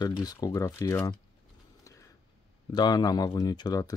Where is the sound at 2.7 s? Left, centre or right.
Centre.